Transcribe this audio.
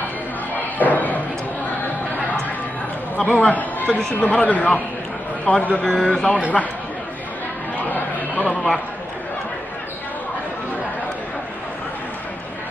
啊，朋友们，这期视频就拍到这里啊，看完记得给三王点个赞，拜拜拜拜。